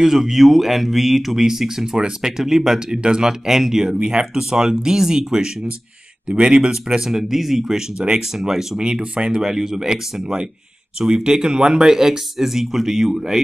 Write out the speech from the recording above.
Values of u and v to be 6 and 4 respectively, but it does not end here. We have to solve these equations. The variables present in these equations are x and y, so we need to find the values of x and y. So we've taken 1 by x is equal to u, right?